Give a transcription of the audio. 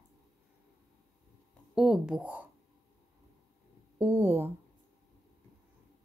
Обух. О.